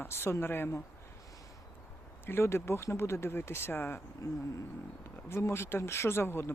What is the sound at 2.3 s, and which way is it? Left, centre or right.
Speech, left.